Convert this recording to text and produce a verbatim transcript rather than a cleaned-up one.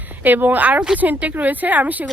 এবং আরও কিছু ইনটেক রয়েছে, আমি সেগুলো।